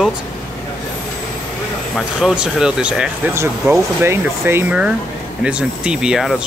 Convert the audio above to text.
Maar het grootste gedeelte is echt. Dit is het bovenbeen, de femur. En dit is een tibia, dat is